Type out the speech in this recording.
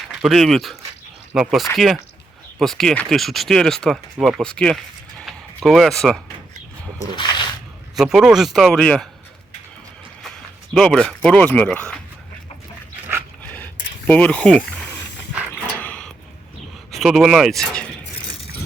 Привід на паски. Паски 1400, два паски. Колеса. Запорожець Таврія. Добре, по розмірах. Поверху 112.